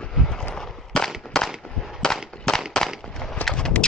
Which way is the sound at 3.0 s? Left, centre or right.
Centre.